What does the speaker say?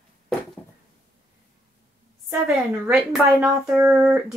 7, written by an author.